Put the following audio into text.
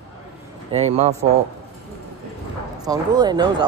It ain't my fault. Fongule knows I